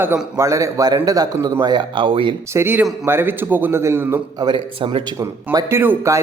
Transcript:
ഭാഗം വളരെ വരണ്ടതാക്കുന്നതുമായ ആ ഓയിൽ ശരീരം മരവിച്ചു പോകുന്നതിൽ നിന്നും അവരെ സംരക്ഷിക്കുന്നു. മറ്റൊരു